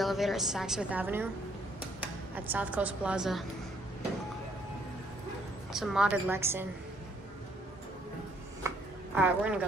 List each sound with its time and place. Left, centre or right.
0.0 s a woman's voice: centre
5.7 s a woman's voice: centre
8.6 s a sound: centre